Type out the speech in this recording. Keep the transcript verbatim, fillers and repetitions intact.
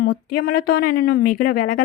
ముత్యములతోనైనను మిగుల వెలగ.